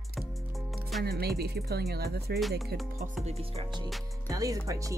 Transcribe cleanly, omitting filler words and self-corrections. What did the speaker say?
I find that maybe if you're pulling your leather through, they could possibly be scratchy. Now these are quite cheap.